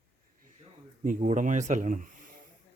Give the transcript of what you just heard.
നിഗൂഢമായ സ്ഥലമാണ്.